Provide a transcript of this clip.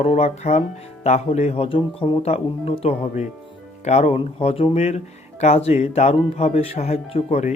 করলা খান তাহলে হজম ক্ষমতা উন্নত হবে, কারণ হজমের কাজে দারুণভাবে সাহায্য করে।